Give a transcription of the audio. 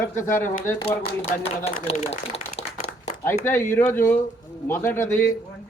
మరొక్కసారి హృదయపూర్వకమైన ధన్యవాదాలు తెలియజేస్తున్నాను. అయితే ఈరోజు మొదటిది.